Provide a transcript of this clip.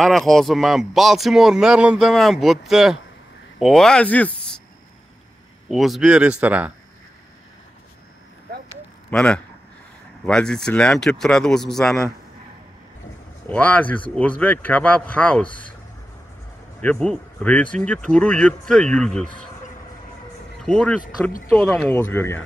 Mana hozir man Baltimore, Marylanddaman. Bu yerda Oasis o'zbek restoran. Mana водитель lar ham kelib turadi o'zimizni. Oasis O'zbek Kebab House. Bu reytingi 4.7 yulduz. 441 ta odam ovoz bergan.